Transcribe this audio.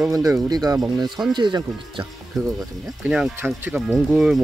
여러분들, 우리가 먹는 선지해장국 있죠? 그거거든요. 그냥 장치가 몽골.